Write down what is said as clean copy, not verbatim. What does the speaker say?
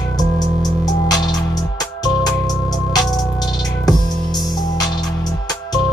(no speech)